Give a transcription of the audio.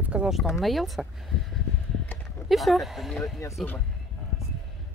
Сказал, что он наелся. И все. Не особо.